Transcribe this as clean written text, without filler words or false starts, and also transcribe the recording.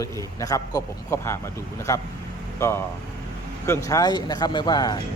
เองนะครับ ก็ผมก็พามาดูนะครับ ก็ เครื่องใช้นะครับไม่ว่า